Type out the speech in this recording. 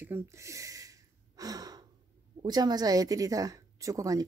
지금 오자마자 애들이 다 죽어가니까.